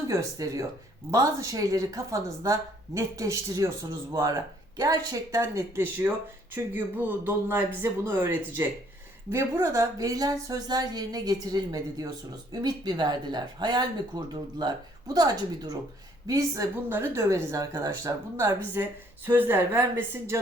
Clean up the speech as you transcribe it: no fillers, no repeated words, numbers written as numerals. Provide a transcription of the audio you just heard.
Gösteriyor. Bazı şeyleri kafanızda netleştiriyorsunuz bu ara. Gerçekten netleşiyor. Çünkü bu dolunay bize bunu öğretecek. Ve burada verilen sözler yerine getirilmedi diyorsunuz. Ümit mi verdiler? Hayal mi kurdurdular? Bu da acı bir durum. Biz bunları döveriz arkadaşlar. Bunlar bize sözler vermesin.